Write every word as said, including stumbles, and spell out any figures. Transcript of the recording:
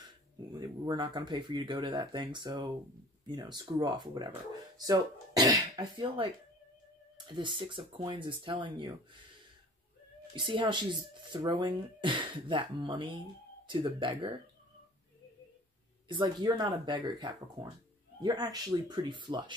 We're not gonna pay for you to go to that thing, so, you know, screw off or whatever. So I feel like the Six of Coins is telling you, you see how she's throwing that money to the beggar? It's like, you're not a beggar, Capricorn. You're actually pretty flush.